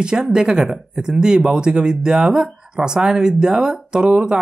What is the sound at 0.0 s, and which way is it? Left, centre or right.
Speech, centre.